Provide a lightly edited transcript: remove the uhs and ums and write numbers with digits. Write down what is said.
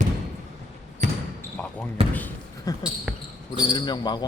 마광열. 우리 일명 마광.